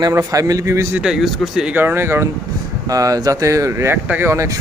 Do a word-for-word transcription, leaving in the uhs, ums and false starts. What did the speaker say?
আমরা five milli পিভিসিটা use করছি এই কারণে, কারণ যাতে র্যাকটাকে অনেক।